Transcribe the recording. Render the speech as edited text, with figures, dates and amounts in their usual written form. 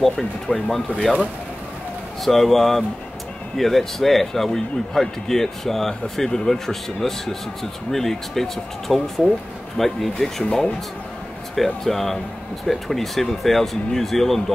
Swapping between one to the other. So yeah, that's that. We hope to get a fair bit of interest in this because it's really expensive to tool for, to make the injection molds. It's about 27,000 New Zealand.